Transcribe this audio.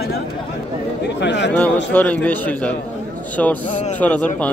Mana bu 4500 abi. 4500.